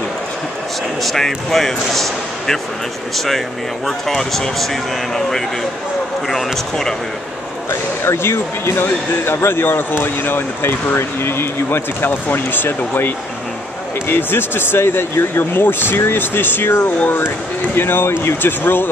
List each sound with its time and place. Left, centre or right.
1.0 s speech: centre
6.2 s speech: centre
8.0 s speech: left